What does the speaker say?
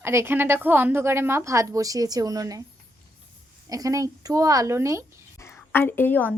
আর এখানে দেখো অন্ধকারে মা ভাত বসিয়েছে উনুনে, এখানে একটুও আলো নেই। আর এই।